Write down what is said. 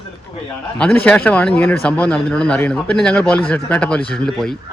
അതിനുശേഷമാണ് ഇങ്ങനൊരു സംഭവം നടന്നിട്ടുണ്ടെന്ന് അറിയുന്നത്. പിന്നെ ഞങ്ങൾ പേട്ട പോലീസ് സ്റ്റേഷനിൽ പോയി.